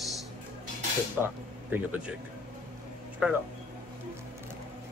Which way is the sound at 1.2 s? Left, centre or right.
Centre.